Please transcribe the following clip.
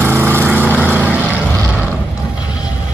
(no speech)